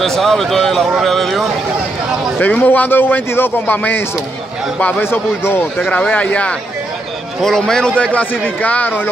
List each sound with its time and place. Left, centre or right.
0.0 s speech: centre
2.4 s a man's voice: left
5.0 s a man's voice: left
7.4 s a man's voice: centre
8.0 s speech: left